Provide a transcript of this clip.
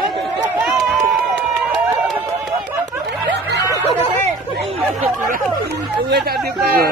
Kowe tak.